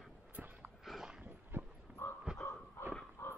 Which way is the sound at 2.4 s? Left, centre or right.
Left.